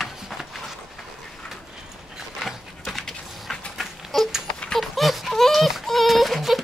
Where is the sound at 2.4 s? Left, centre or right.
Centre.